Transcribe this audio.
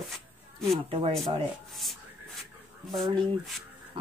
You don't have to worry about it burning.